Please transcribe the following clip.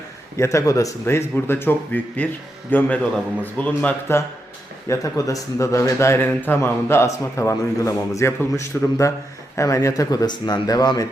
Yatak odasındayız. Burada çok büyük bir gömme dolabımız bulunmakta. Yatak odasında da ve dairenin tamamında asma tavan uygulamamız yapılmış durumda. Hemen yatak odasından devam.